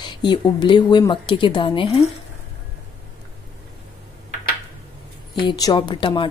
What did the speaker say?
ये उबले हुए मक्के के दाने हैं, ये चॉप्ड टमाटर।